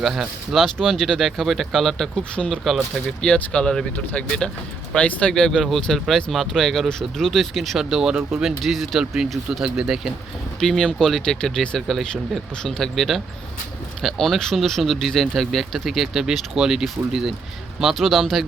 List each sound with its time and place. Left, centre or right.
0.0 s speech: centre
2.3 s speech: centre
5.3 s speech: centre
10.6 s speech: centre
12.8 s speech: centre
17.9 s speech: centre